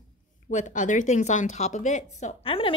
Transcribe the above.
with other things on top of it. So I'm gonna